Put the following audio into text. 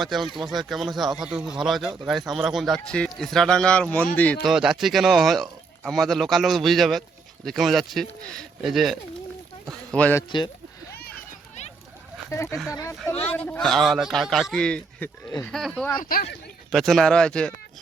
Channel তোমার সাথে কেমন আছে? আশা তুমি খুব ভালো আছো। তো গাইস, আমরা এখন যাচ্ছি ইসরাডাঙ্গার মন্দির। তো যাচ্ছি কেন আমাদের লোকাল লোক বুঝে যাবে যে কেমন যাচ্ছি। এই যে সবাই যাচ্ছে, কাকি পেছনে আরো আছে।